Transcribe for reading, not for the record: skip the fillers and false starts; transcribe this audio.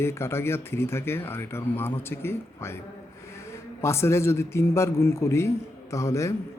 কাটা গিয়া 3 থাকে, আর এটার মান হচ্ছে কি 5। পাঁচের যদি তিনবার গুণ করি তাহলে।